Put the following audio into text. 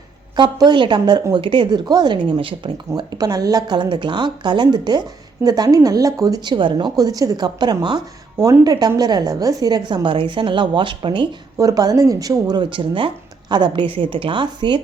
Cup இல்லை tumbler உங்கள்கிட்ட எது இருக்கோ அதில் நீங்கள் மெஷர் பண்ணிக்கோங்க. இப்போ நல்லா கலந்துக்கலாம். கலந்துட்டு இந்த தண்ணி நல்லா கொதித்து வரணும். கொதிச்சதுக்கப்புறமா 1.5 டம்ளர் அளவு சீரக சம்பா ரைஸை நல்லா வாஷ் பண்ணி ஒரு 15 நிமிஷம் ஊற வச்சுருந்தேன். அதை அப்படியே சேர்த்துக்கலாம்.